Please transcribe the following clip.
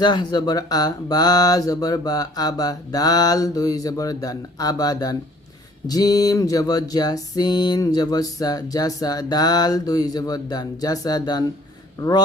জবর আ, বা জবর বা, আবা, দাল দুই জবর দান, আবাদান। জিম জবর জা, সিন জবর সা, জাসা, দাল দুই জবর দান, জাসাদান। র।